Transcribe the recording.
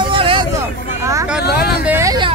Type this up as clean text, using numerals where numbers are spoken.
Por eso. Cuando hablan de ella.